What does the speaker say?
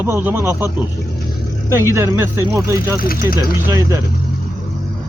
O zaman afat olsun. Ben giderim mesleğimi orada icra ederim.